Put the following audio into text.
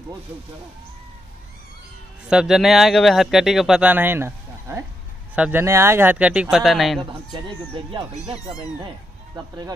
सब जने आए गए हथकटी का पता नहीं ना। सब जने आए हथकटी का पता नहीं ना। जब हम चले के बेरिया होइबे तब है तब प्रगट।